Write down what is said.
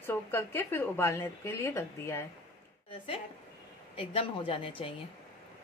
सोक करके फिर उबालने के लिए रख दिया है। ऐसे एकदम हो जाने चाहिए।